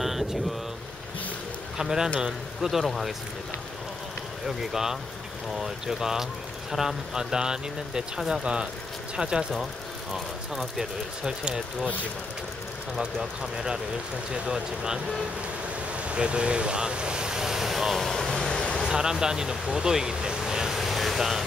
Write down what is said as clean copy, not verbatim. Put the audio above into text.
지금 카메라는 끄도록 하겠습니다. 여기가 제가 사람 안 다니는데 찾아서 삼각대를 설치해 두었지만, 삼각대와 카메라를 설치해 두었지만, 그래도 여기가 사람 다니는 보도이기 때문에 일단.